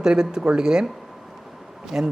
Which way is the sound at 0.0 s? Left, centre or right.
Right.